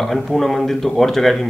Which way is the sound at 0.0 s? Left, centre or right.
Centre.